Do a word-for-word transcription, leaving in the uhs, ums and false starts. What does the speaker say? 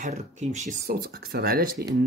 كيمشي الصوت أكثر. علاش؟ لأن.